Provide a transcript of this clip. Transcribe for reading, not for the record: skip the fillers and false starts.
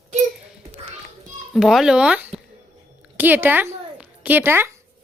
বলো, কি এটা? কি এটা?